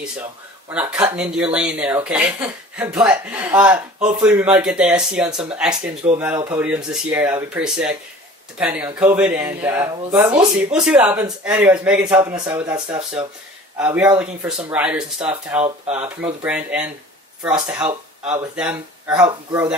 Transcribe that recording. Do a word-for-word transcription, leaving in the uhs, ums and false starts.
So we're not cutting into your lane there, okay? But uh, hopefully we might get the S C on some X Games gold medal podiums this year. That would be pretty sick, depending on COVID. And uh, Yeah, we'll see. but we'll see. We'll see what happens. Anyways, Megan's helping us out with that stuff. So uh, we are looking for some riders and stuff to help uh, promote the brand and for us to help uh, with them or help grow them.